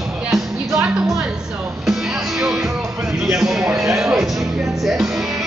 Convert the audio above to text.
Yeah, you got the one, so. Ask your girlfriend. You get one more, okay? She gets it.